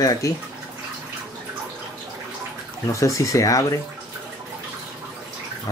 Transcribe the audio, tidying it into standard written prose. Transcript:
De aquí. No sé si se abre.